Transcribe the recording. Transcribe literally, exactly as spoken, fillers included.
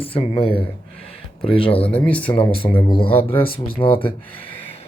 Ми приїжджали на місце, нам основне було адресу знати.